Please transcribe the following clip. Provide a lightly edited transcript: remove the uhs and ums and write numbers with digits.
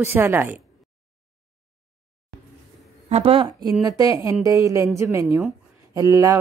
കുശാലായി. അപ്പോൾ ഇന്നത്തെ എന്റെ ഈ ലഞ്ച് മെനു.